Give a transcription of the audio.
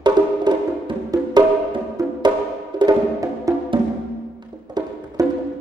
(no speech)